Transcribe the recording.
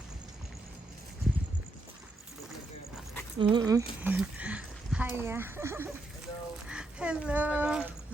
Hiya. Hello. Hello.